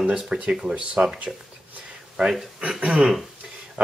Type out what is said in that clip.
On this particular subject, right?